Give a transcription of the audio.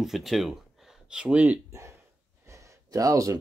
For 2. Sweet. 1,000.